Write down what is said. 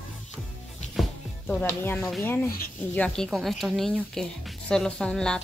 Todavía no viene. Y yo aquí con estos niños que solo son lata.